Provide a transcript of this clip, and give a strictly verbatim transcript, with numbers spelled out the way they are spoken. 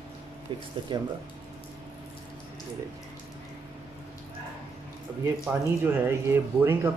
Fix the camera. ये देखिए, अब ये पानी जो है ये बोरिंग का।